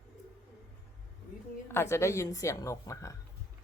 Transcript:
อาจจะได้ยินเสียงนกนะคะ